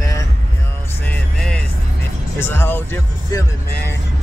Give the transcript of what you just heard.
You know what I'm saying? Nasty, man. It's a whole different feeling, man.